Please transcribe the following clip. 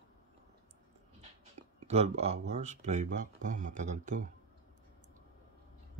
12 hours playback pa, matagal to.